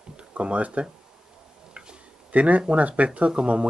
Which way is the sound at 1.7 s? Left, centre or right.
Right.